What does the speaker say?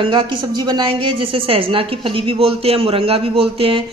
मुरंगा की सब्जी बनाएंगे, जिसे सहजना की फली भी बोलते हैं, मुरंगा भी बोलते हैं।